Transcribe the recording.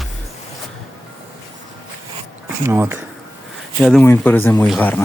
От. Я думаю, він перезимує гарно.